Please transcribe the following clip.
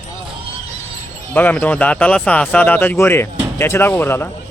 बघा मित्रांनो, दाताला सहा सहा दाताची गोरे. त्याचे दाखव बरं दादा.